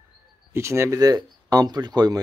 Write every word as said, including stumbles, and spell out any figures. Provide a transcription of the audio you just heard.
İçine bir de ampul koymayı.